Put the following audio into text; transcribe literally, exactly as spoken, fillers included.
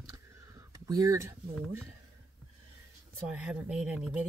Weird mood. So I haven't made any videos.